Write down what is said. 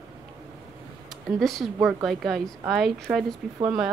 And this is Worklight, guys. I tried this before my